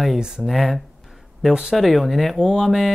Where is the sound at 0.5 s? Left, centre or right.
Centre.